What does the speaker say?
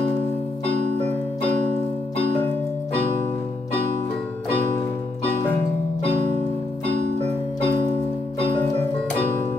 (no speech)